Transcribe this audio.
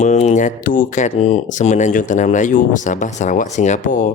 Menyatukan Semenanjung Tanah Melayu, Sabah, Sarawak, Singapura.